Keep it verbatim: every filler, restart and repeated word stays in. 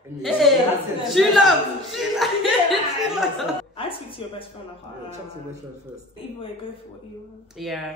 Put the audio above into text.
Hey, true love, true love, true love. I speak to your best friend. I can't lie. Yeah, chat to your best friend first. Either way, go for what you want. Yeah.